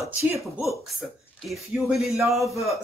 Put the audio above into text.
Cheap books. If you really love